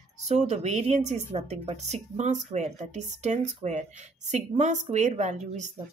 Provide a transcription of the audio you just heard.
So the variance is nothing but sigma square, that is 10 square. Sigma square value is nothing.